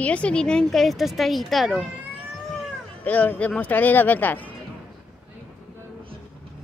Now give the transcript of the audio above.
Yo se dirán que esto está editado, pero os demostraré la verdad.